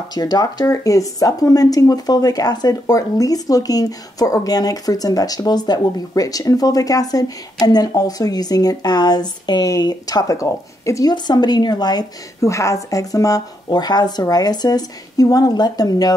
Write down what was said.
To your doctor is supplementing with fulvic acid, or at least looking for organic fruits and vegetables that will be rich in fulvic acid, and then also using it as a topical. If you have somebody in your life who has eczema or has psoriasis, you want to let them know.